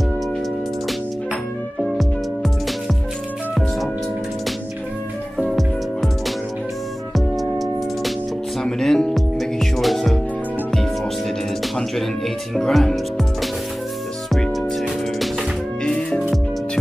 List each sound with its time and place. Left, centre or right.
5.5 s music: centre
7.2 s music: centre
12.5 s music: centre
14.8 s music: centre
15.8 s music: centre